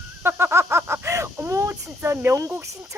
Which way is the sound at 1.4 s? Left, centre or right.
Right.